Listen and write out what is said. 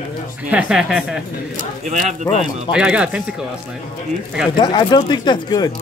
If I have the time, I got a Pentakill last night. I don't think that's good.